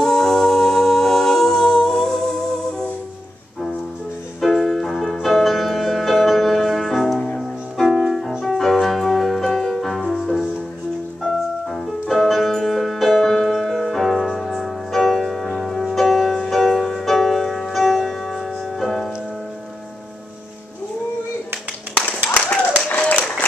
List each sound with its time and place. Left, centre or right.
0.0 s a capella: centre
4.4 s music: centre
11.7 s music: centre
22.8 s applause: left